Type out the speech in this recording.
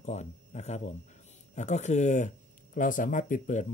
ก่อนนะครับผม ก็คือเราสามารถปิดเปิด